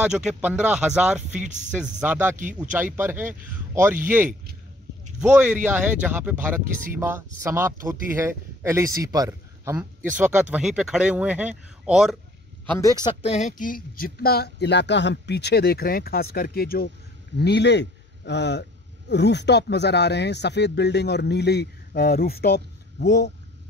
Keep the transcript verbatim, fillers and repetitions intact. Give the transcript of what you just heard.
जो कि पंद्रह हज़ार फीट से ज़्यादा की ऊंचाई पर है और ये वो एरिया है जहां पे भारत की सीमा समाप्त होती है L A C पर। हम इस वक्त वहीं पे खड़े हुए हैं और हम देख सकते हैं कि जितना इलाका हम पीछे देख रहे हैं, खास करके जो नीले रूफटॉप नज़र आ रहे हैं, सफ़ेद बिल्डिंग और नीली रूफटॉप, वो।